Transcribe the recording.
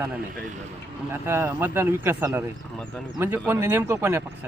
झालं नाही. काही झालं. मग आता मतदान विकासाला रे. मतदान म्हणजे कोण नेमकं कोण्या पक्षाला?